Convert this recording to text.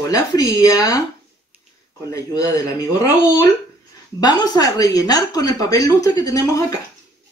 Cola fría, con la ayuda del amigo Raúl, vamos a rellenar con el papel lustre que tenemos acá.